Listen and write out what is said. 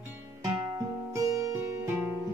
(no speech)